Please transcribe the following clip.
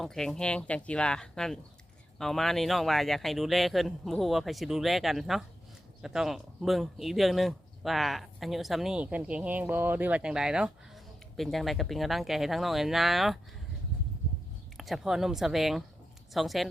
ต้องแข็งแรงจังจีว่านั่น เอามานี่น้องว่าอยากให้ดูแลขึ้นบ่ฮู้ว่าไผสิดูแลกันเนาะ ก็ต้องเบิ่งอีกเรื่องหนึงว่าอายุซ้ำนี่ขึ้นแข็งแรงบ่หรือว่าจังใดเนาะ เป็นจังใดก็เป็นกำลังใจให้ทั้งน้องแอนนาเนาะ เฉพาะหนุ่มสแวง200,000